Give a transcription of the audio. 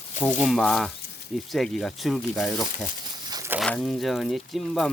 고구마 잎새기가 줄기가 이렇게 완전히 찐밤.